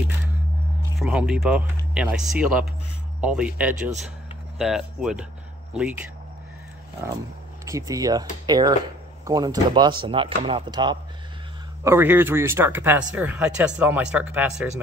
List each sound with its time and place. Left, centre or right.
0.9 s speech: centre
7.6 s speech: centre